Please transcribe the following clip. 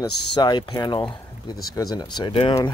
The side panel, I believe this goes in upside down.